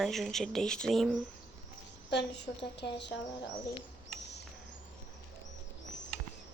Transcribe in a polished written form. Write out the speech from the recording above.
Ben şunu şey değiştireyim. Ben de şuradaki eşyaları alayım.